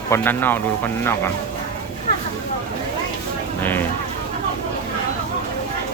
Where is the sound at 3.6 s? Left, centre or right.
Centre.